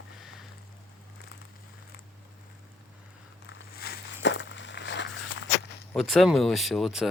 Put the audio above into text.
Оце ми ось, оце.